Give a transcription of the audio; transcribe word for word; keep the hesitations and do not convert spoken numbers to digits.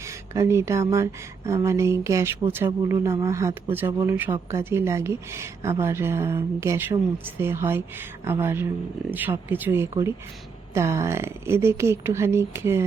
কারণ এটা আমার মানে গ্যাস পোছা বলুন, আমার হাত পোছা বলুন, সব কাজেই লাগে। আবার গ্যাসও মুছতে হয়, আবার সব কিছু এ করি। তা এদেরকে একটুখানি।